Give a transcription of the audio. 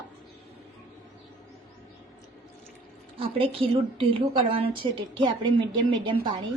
આપણે ખીલું ઢીલું કરવાનું છે, તેથી આપણે મીડિયમ મીડિયમ પાણી.